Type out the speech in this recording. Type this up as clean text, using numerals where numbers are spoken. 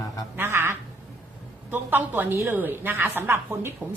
ครับ นะคะ ต้องตัวนี้เลยนะคะสำหรับคนที่ผม